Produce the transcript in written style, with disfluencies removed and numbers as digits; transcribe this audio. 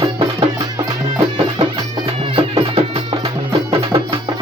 (no speech)